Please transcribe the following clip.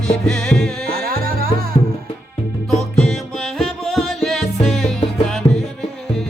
রে। তোকে বলে সেই জানে রে।